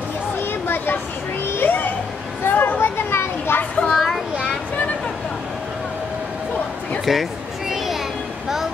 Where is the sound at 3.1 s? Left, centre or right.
Left.